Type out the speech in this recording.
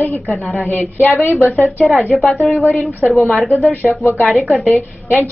करणार आहेत. यावेळी बसकच्या राज्य पातळीवरील सर्व मार्गदर्शक व कार्यकर्ते यांची.